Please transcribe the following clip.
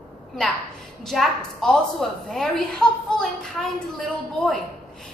Now, Jack was also a very helpful and kind little boy.